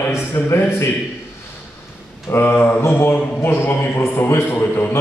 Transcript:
Із тенденцій, ну, можу вам її просто висловити. Одна.